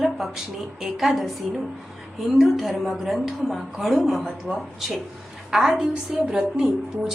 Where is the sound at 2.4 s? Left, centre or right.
Centre.